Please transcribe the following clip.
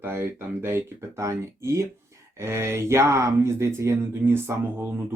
Питають там деякі питання. І я, мені здається, я не доніс саму головну.